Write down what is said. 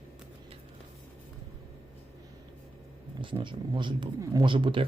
Може бути.